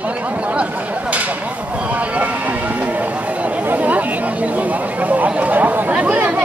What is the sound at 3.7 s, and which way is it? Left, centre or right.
Speech, right.